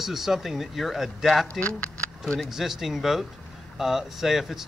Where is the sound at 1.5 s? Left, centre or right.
Left.